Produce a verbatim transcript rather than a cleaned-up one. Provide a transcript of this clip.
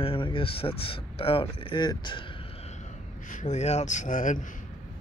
And I guess that's about it for the outside.